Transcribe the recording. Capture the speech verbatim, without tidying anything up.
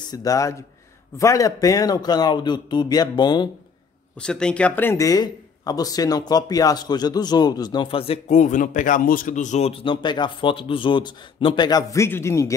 Cidade. Vale a pena, o canal do YouTube é bom. Você tem que aprender a você não copiar as coisas dos outros, não fazer cover, não pegar a música dos outros, não pegar foto dos outros, não pegar vídeo de ninguém.